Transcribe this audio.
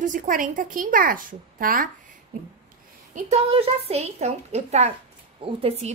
40 aqui embaixo, tá? Então, eu já sei, então, o tecido.